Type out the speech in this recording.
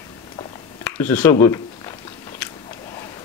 This is so good.